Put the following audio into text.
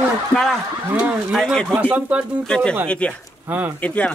काला? हाँ, ये मैं भसम कर दूँ तोला मैं। एती आ। हाँ। एती आ।